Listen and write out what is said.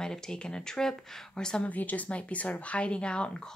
Might have taken a trip, or some of you just might be sort of hiding out and